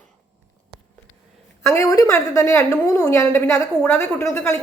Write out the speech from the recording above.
അങ്ങനെ ഒരു മരത്തിൽ തന്നെ 2-3 ഊഞ്ഞാലുണ്ട്. പിന്നെ അത് കൂടാതെ കുട്ടികൾക്ക് കളിക്കാൻ.